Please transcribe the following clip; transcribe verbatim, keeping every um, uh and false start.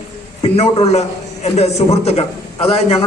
പിന്നോട്ടുള്ള എന്റെ സുഹൃത്തുക്കൾ, അതായത് ഞങ്ങൾ.